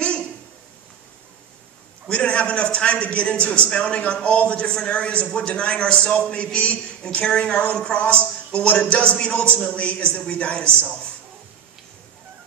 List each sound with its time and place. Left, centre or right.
2.0 s a man's voice: left